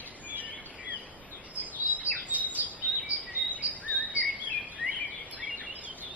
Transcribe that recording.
(no speech)